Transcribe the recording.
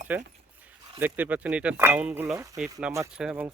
দেখতে পাচ্ছেন এটার সাউন্ডগুলো ইট নামাচ্ছে এবং।